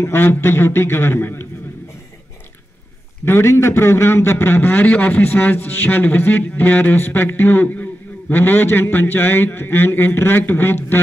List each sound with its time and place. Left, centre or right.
0.0 s a man's voice: left
3.3 s a man's voice: left